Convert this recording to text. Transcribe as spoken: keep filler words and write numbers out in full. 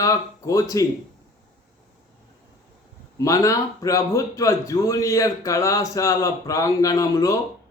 Coaching మన ప్రభుత్వ junior కళాశాల ప్రాంగణంలో.